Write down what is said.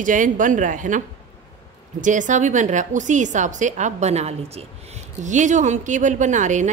Design बन रहा है ना, जैसा भी बन रहा है उसी हिसाब से आप बना लीजिए। ये जो हम केबल बना रहे हैं ना,